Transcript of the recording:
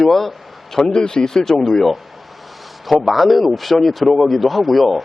와 견딜 수 있을 정도예요. 더 많은 옵션이 들어가기도 하고요.